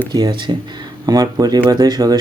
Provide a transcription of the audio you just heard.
কী আছে? আমার পরিবারের সদস্য।